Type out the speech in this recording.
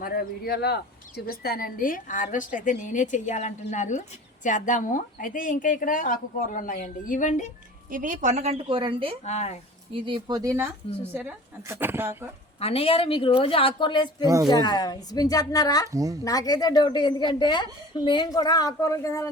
మరో వీడియోలో చూపిస్తానండి. హార్వెస్ట్ అయితే నేనే చెయ్యాలంటున్నారు, చేద్దాము. అయితే ఇంకా ఇక్కడ ఆకుకూరలు ఉన్నాయండి. ఇవండి. ఇవి పొన్నగంటి కూర అండి. ఇది పుదీనా చూసారా అంత పెద్ద ఆకు. అన్నయ్య గారు, మీకు రోజు ఆకుకూరలు వేసి ఇసిపించేస్తున్నారా? నాకైతే డౌట్, ఎందుకంటే మేము కూడా ఆకుకూరలు తినాలని.